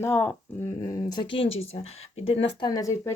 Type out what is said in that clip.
Вона закінчиться, настане цей період.